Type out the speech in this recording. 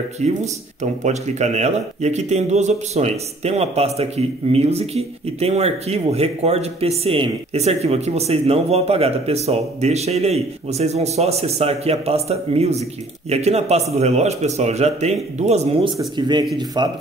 Arquivos, então pode clicar nela. E aqui tem duas opções. Tem uma pasta aqui Music e tem um arquivo Record PCM. Esse arquivo aqui vocês não vão apagar, tá, pessoal? Deixa ele aí. Vocês vão só acessar aqui a pasta Music. E aqui na pasta do relógio, pessoal, já tem duas músicas que vem aqui de fábrica.